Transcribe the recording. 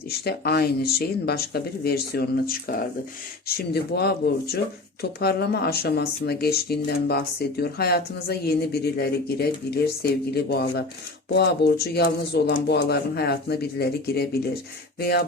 İşte aynı şeyin başka bir versiyonunu çıkardı. Şimdi Boğa burcu toparlama aşamasına geçtiğinden bahsediyor. Hayatınıza yeni birileri girebilir sevgili boğalar. Boğa burcu yalnız olan boğaların hayatına birileri girebilir. Veya